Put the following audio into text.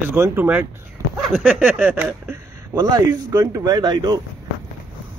He's going to mad. Wallah, he's going to mad, I know.